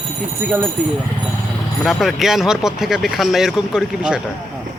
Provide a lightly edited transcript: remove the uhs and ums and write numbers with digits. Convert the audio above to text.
পিচ্চিকালের থেকে। মানে আপনার জ্ঞান হওয়ার পর থেকে আপনি খান না, এরকম করে কি বিষয়টা? হ্যাঁ।